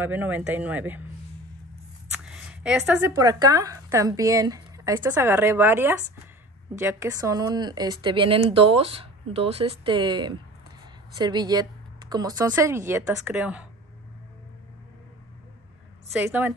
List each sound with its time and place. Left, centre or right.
0.0 s speech: centre
2.1 s a sound: centre
3.2 s speech: centre
16.2 s speech: centre